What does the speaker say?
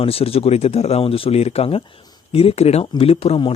அனுசரித்து குறைத்து தரதாக வந்து சொல்லியிருக்காங்க. இருக்கிற இடம் விழுப்புரம்.